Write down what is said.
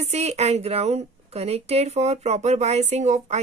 And ground connected for proper biasing of